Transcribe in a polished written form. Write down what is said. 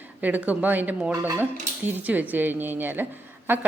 എടുക്കുമ്പോൾ അതിന്റെ മുകളിലൊന്ന് തിരിച്ച് വെച്ച് കഴിഞ്ഞ് കഴിഞ്ഞാൽ ആ.